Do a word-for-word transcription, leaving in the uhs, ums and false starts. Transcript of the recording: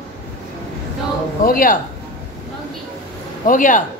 हो गया, हो गया।